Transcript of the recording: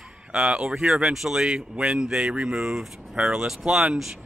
Over here eventually when they removed Perilous Plunge.